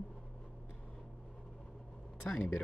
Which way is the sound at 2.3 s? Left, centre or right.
Left.